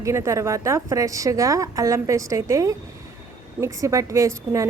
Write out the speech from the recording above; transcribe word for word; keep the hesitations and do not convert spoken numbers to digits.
మగ్గిన తర్వాత ఫ్రెష్గా అల్లం పేస్ట్ అయితే మిక్సీ పట్టి వేసుకున్నాను.